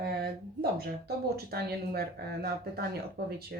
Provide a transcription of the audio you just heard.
Dobrze, to było czytanie numer na pytanie, odpowiedź.